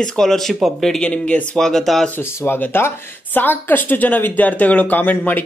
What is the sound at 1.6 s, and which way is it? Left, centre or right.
Speech, centre.